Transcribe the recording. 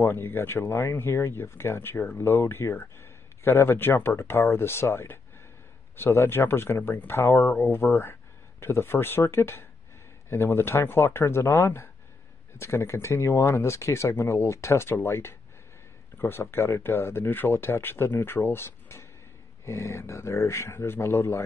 You got your line here, you've got your load here. You got to have a jumper to power this side. So that jumper is going to bring power over to the first circuit, and then when the Timeclock turns it on, it's going to continue on. In this case, I'm going to a little tester light. Of course, I've got it the neutral attached to the neutrals, and there's my load line.